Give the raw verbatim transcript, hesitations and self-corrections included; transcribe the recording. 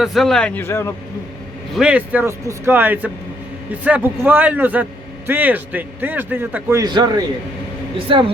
Зелені вже воно, ну, листя розпускається. І це буквально за тиждень, тиждень такої жари. І все.